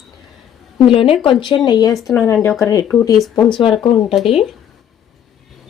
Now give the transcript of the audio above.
ఇందులోనే కొంచెం నెయ్యి వేస్తున్నానండి, ఒక 2 టీ స్పూన్స్ వరకు ఉంటుంది.